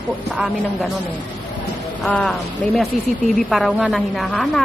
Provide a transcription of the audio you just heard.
Po sa amin ng ganun eh. May mga CCTV pa raw nga na hinahanap.